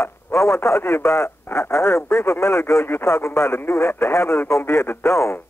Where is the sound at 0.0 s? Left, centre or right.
Left.